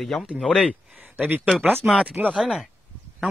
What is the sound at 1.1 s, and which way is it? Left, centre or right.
Speech, right.